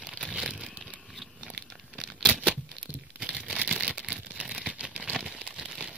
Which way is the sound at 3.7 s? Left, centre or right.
Right.